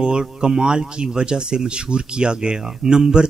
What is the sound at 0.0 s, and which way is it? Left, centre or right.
Speech, right.